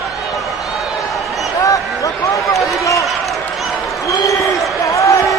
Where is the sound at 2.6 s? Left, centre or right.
Left.